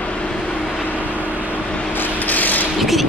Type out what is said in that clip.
You could